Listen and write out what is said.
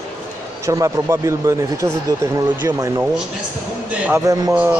Cel mai probabil beneficiază de o tehnologie mai nouă. Avem